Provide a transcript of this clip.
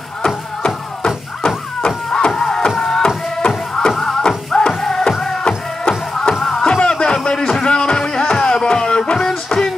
How about that, ladies and gentlemen? We have our women's